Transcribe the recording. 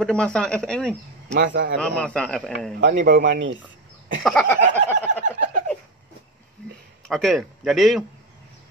Pada Masang FM ni. Masang FM. Masang FM. Hak ni baru manis. Okey, jadi.